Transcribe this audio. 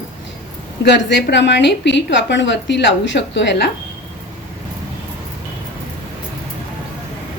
गरजेप्रमाणे पीठ आपण वरती लावू शकतो ह्याला.